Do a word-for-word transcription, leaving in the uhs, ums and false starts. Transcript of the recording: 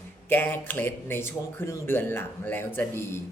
แก้เคล็ดในช่วงครึ่งเดือนหลังแล้วจะดี